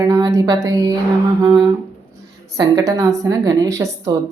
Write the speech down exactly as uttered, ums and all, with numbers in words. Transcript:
గణాధిపతయే నమః. సంకటనాశన గణేశ స్తోత్రం.